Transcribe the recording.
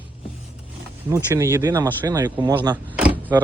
Ну, чи не єдина машина, яку можна зараз.